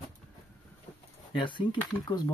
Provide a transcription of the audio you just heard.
É assim que ficam os